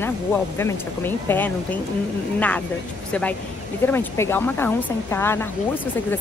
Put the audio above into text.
Na rua, obviamente, você vai comer em pé, não tem nada. Tipo, você vai literalmente pegar o macarrão, sentar na rua, se você quiser.